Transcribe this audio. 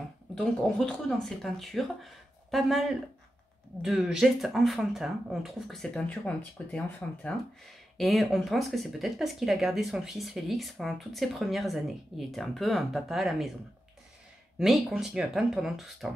Donc on retrouve dans ses peintures pas mal de gestes enfantins. On trouve que ses peintures ont un petit côté enfantin. Et on pense que c'est peut-être parce qu'il a gardé son fils Félix pendant toutes ses premières années. Il était un peu un papa à la maison. Mais il continue à peindre pendant tout ce temps.